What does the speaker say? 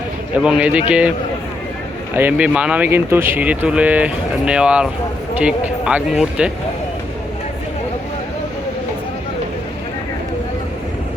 এবং এদিকে এমবি মানামি কিন্তু সিঁড়ি তুলে নেওয়ার ঠিক আগ মুহূর্তে।